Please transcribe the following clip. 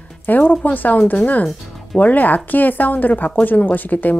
에어로폰 사운드는 원래 악기의 사운드를 바꿔주는 것이기 때문에.